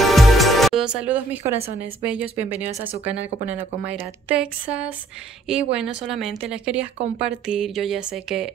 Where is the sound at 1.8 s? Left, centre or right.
Centre.